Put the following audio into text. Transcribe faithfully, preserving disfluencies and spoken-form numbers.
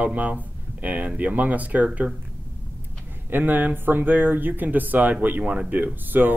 Loudmouth and the Among Us character. And then from there, you can decide what you want to do. So.